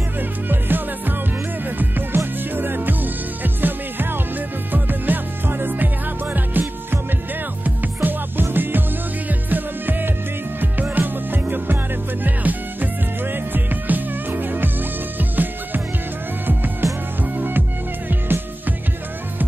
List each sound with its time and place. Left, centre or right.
0.5 s music: right
7.6 s music: right
16.8 s music: right
17.2 s music: right